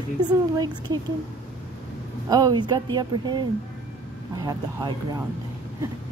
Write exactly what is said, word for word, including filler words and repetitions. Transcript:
His little legs kicking. Oh, he's got the upper hand. I have the high ground.